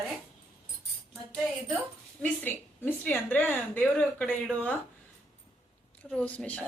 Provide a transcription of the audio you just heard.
ಮತ್ತೆ ಇದು ಮಿಸ್ರಿ. ಮಿಸ್ರಿ ಅಂದ್ರೆ ದೇವರ ಕಡೆ ಇಡುವ ರೋಸ್.